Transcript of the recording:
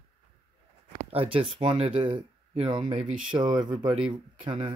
I just wanted to, you know, maybe show everybody kind of